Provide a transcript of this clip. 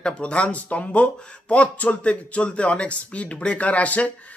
একটা প্রধান স্তম্ভ। পথ চলতে চলতে অনেক স্পিড ব্রেকার আসে।